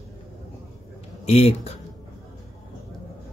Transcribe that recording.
1।